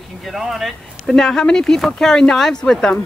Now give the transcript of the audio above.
You can get on it. But now, how many people carry knives with them?